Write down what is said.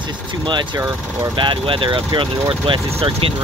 Just too much or bad weather up here on the Northwest. It starts getting